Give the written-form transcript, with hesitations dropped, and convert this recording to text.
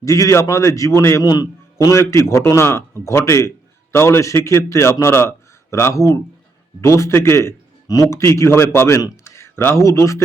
যে যদি আপনাদের জীবনে এমন কোনো একটি ঘটনা ঘটে, তাহলে সেক্ষেত্রে আপনারা রাহুর দোষ থেকে মুক্তি কিভাবে পাবেন? রাহু দোষ।